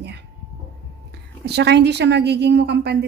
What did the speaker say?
Niya. At saka hindi siya magiging mukhang pandesal.